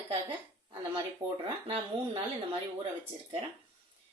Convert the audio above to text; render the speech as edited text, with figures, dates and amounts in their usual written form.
அதுக்காக அந்த மாதிரி போடுறேன். நான் 3 நாள் இந்த மாதிரி ஊற வச்சுருக்கேன்.